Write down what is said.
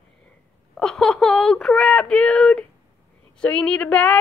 Oh, crap, dude. So you need a bag?